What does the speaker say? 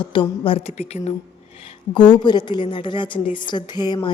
മഹത്വം വർദ്ധിപ്പിക്കുന്നു. ഗോപുരത്തിലെ നടരാജന്റെ ശ്രദ്ധേയമായ.